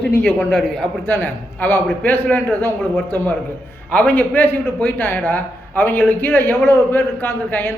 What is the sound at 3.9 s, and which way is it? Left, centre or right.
A woman's voice, left.